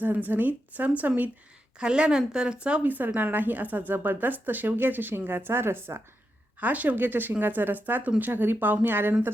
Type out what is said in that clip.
झणझणीत चमचमीत, खाल्ल्यानंतर चव विसरणार नाही असा जबरदस्त शेवग्याच्या शेंगाचा रस्सा. हा शेवग्याच्या शेंगाचा रस्सा तुमच्या घरी पाहुणे आल्यानंतर.